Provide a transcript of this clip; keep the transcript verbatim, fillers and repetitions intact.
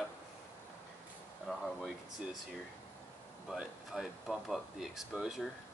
I don't know how well you can see this here, but if I bump up the exposure,